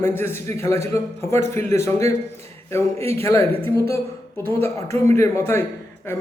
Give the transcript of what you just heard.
Manchester সিটির খেলা ছিল হাডার্সফিল্ডের সঙ্গে এবং এই খেলায় রীতিমতো প্রথমত 18 মিনিটের মাথায়।